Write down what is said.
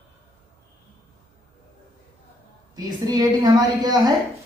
तीसरी हेडिंग हमारी क्या है?